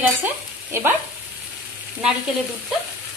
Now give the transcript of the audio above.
গেছে। এবার নারিকেলের দুধটা।